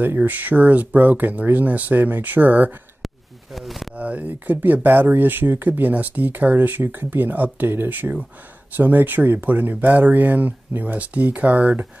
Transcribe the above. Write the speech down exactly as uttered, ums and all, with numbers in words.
That you're sure is broken. The reason I say make sure is because uh, it could be a battery issue, it could be an S D card issue, it could be an update issue. So make sure you put a new battery in, new S D card,